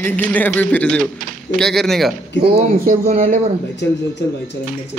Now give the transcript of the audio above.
की नहीं अभी फिर से क्या करने का? ओम, सेफ झोन आले बरं. भाई, चल चल चल भाई, चल अंदर चल.